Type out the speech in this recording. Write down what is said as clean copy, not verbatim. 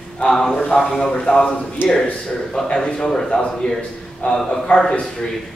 We're talking over thousands of years, or at least over 1,000 years of card history.